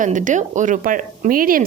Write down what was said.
வந்துட்டு ஒரு மீடியம்.